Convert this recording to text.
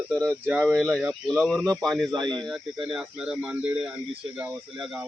तर ज्या वेळेला ह्या पुलावरनं पाणी जाईल, या ठिकाणी असणाऱ्या मांदेडे अंदिशे गाव असेल, या गाव.